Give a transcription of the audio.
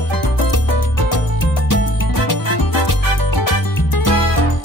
(no speech)